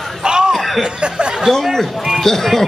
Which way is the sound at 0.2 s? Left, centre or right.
Right.